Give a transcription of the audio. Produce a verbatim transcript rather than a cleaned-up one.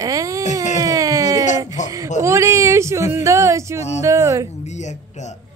ওরে সুন্দর সুন্দর। বুড়ি একটা।